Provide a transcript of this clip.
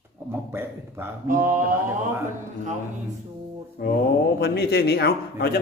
เอามาแปะฝามี อ๋อ ฝาเดียวมา เพิ่นเขามีสูตร โอ้เพิ่นมีเทคนิคเอาจัง